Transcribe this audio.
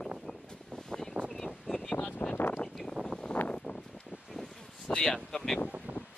用从你泥巴出来，就是呀，都没。